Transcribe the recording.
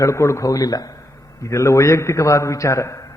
ಹೇಳ್ಕೊಳಕ್ ಹೋಗಲಿಲ್ಲ. ಇದೆಲ್ಲ ವೈಯಕ್ತಿಕವಾದ ವಿಚಾರ.